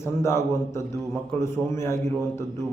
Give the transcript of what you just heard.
ಸಂದಾಗುವಂಥದ್ದು, ಮಕ್ಕಳು ಸೌಮ್ಯ ಆಗಿರುವಂಥದ್ದು.